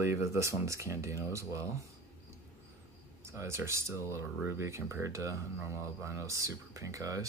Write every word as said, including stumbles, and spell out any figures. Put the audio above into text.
Believe that this one's Candino as well. His eyes are still a little ruby compared to normal albino's super pink eyes.